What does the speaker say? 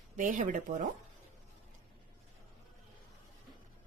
வேக விட போகிறோம்.